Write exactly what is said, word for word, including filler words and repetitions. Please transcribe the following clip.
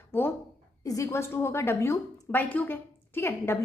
वो is equal to होगा W by Q के, ठीक है। डब्ल्यू।